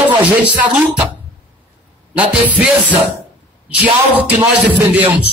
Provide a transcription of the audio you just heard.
A gente na luta, na defesa de algo que nós defendemos.